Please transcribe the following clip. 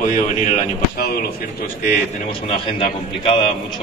Podido venir el año pasado, lo cierto es que tenemos una agenda complicada, mucho.